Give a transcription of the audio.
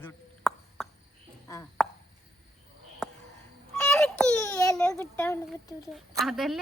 എനിക്ക് ഈ ഇല കിട്ടാൻ പറ്റൂല. അതല്ലേ.